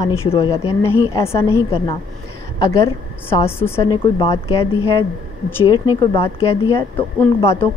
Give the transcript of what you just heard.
आनी शुरू हो जाती हैं। नहीं, ऐसा नहीं करना। अगर सास ससुर ने कोई बात कह दी है, जेठ ने कोई बात कह दी है, तो उन बातों।